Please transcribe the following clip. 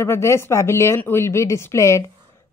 Pradesh Pavilion will be displayed.